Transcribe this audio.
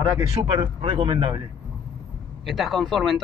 Verdad que es súper recomendable. ¿Estás conforme entonces?